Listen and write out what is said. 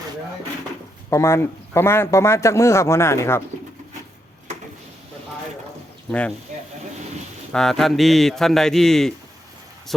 ประมาณจักมือครับหัวหน้านี่ครับ แม่น ท่านใดที่